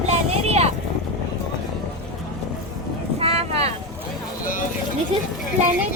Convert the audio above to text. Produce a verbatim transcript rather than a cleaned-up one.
Planaria. हा हा, this is.